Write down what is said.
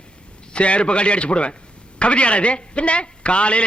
செருப்பு காட்டி அடிச்சு போடுவேன். கவிதையாடா இது? பின்ன? காலையில.